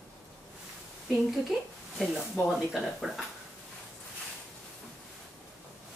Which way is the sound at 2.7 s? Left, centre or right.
Centre.